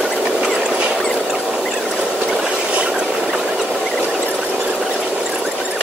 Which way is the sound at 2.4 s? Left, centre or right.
Right.